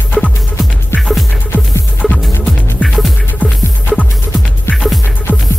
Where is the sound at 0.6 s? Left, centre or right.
Centre.